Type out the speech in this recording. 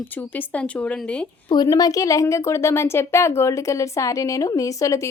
చూపిస్తాను చూడండి. పూర్ణిమకి లెహంగా కుడదామని చెప్పి ఆ గోల్డ్ కలర్ శారీ నేను మీషోలో.